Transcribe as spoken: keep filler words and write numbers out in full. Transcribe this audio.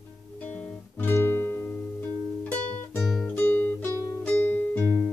(no speech)